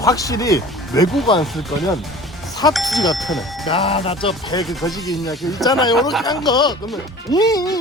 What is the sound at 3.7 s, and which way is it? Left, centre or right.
Speech, centre.